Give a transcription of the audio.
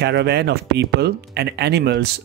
Caravan of people and animals.